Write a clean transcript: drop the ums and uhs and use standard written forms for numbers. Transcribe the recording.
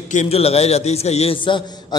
केम जो लगाई जाती है इसका ये हिस्सा।